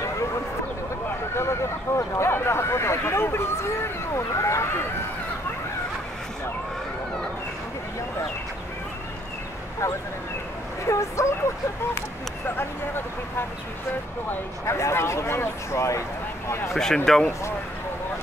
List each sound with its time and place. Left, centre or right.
1.3 s speech: left
10.9 s speech: left
12.4 s speech: left
14.7 s speech: left
16.7 s speech: centre